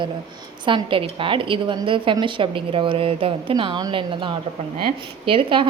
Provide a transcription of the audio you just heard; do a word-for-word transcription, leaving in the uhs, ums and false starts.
Sanitary pad. இது வந்து ஃபெமிஷ் அப்படிங்கிற ஒரு இதை வந்து நான் ஆன்லைனில் தான் ஆர்டர் பண்ணேன். எதுக்காக?